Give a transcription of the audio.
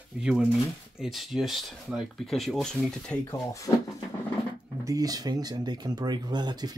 You and me. It's just like, because you also need to take off these things and they can break relatively.